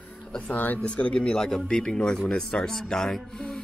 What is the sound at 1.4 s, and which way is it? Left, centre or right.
Speech, centre.